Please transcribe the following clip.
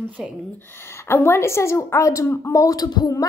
thing. And when it says it'll add multiple